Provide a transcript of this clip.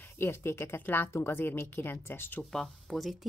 Értékeket látunk, azért még 9-es csupa pozitív.